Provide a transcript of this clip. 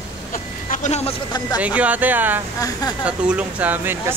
Ako na mas matanda. Thank you, ate, ah, sa tulong sa amin. Kasi